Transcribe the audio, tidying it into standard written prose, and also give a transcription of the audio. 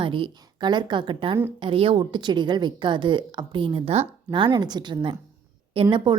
மாதிரி கலர் காக்கட்டான் நிறைய ஒட்டு செடிகள் வைக்காது அப்படின்னு தான் நான் நினச்சிட்டு இருந்தேன். என்னை போல.